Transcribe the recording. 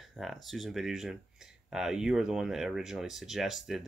Susan Van Dusen, you are the one that originally suggested.